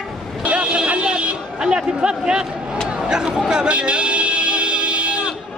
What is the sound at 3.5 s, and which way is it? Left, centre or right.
Music, right.